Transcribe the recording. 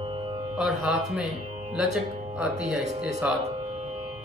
और हाथ में लचक आती है इसके साथ।